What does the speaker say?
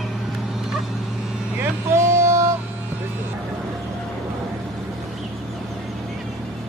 ¡Tiempo!